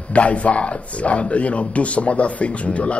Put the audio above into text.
Divert and do some other things with your life.